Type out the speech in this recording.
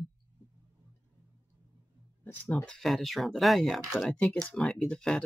That's not the fattest round that I have, but I think it might be the fattest.